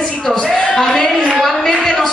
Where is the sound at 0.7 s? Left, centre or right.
Centre.